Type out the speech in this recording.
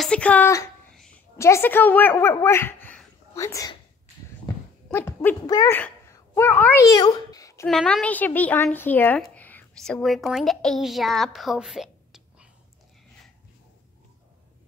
Jessica, Jessica, where, what? Wait, where are you? My mommy should be on here. So we're going to Asia. Perfect.